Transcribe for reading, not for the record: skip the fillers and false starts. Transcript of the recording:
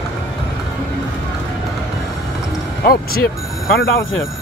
Oh, tip. $100 tip.